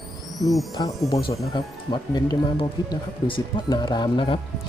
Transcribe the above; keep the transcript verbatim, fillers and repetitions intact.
รูปพระอุโบสถนะครับ วัดเบญจมาบพิตรนะครับดุสิตวนารามนะครับ